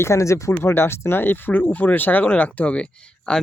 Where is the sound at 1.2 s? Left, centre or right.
Left; by 3.4 s centre.